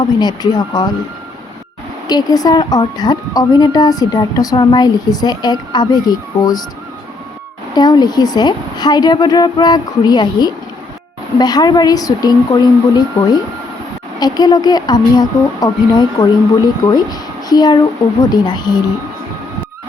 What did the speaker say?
অভিনেত্ৰীসকল। কেকে sir অৰ্থাৎ অভিনেতা সিদ্ধাৰ্থ শৰ্মাই লিখিছে এক আৱেগিক পোষ্ট। তেওঁ লিখিছে, হায়দৰাবাদৰ পৰা ঘূৰি আহি বেহাৰবাৰী শ্বুটিং কৰিম বুলি কৈ, একেলগে আমি আকৌ অভিনয় কৰিম বুলি কৈ সি আৰু উভতি নাহিল।